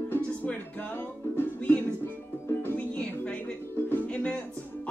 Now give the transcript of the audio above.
Just where to go. We in this, we getting faded. And that's.